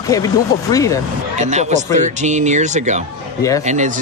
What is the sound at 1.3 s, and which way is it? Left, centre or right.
Speech, right.